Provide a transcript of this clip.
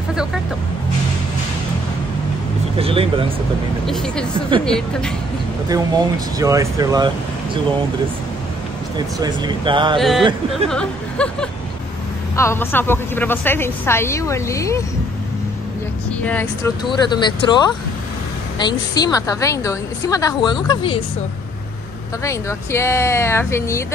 Fazer o cartão. E fica de lembrança também depois. E fica de souvenir também. Eu tenho um monte de Oyster lá de Londres. A gente tem edições limitadas. É. Né? Ó, vou mostrar um pouco aqui pra vocês. A gente saiu ali. E aqui é a estrutura do metrô. É em cima, tá vendo? Em cima da rua. Eu nunca vi isso. Tá vendo? Aqui é a avenida.